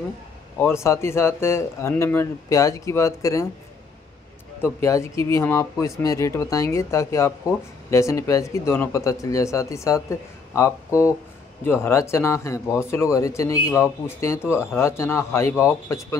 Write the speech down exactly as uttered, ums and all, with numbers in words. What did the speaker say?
और साथ ही साथ अन्य में प्याज की बात करें तो प्याज की भी हम आपको इसमें रेट बताएंगे ताकि आपको लहसुन प्याज की दोनों पता चल जाए। साथ ही साथ आपको जो हरा चना है, बहुत से लोग हरे चने की भाव पूछते हैं, तो हरा चना हाई भाव पचपन।